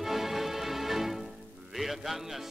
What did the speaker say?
Hver gang.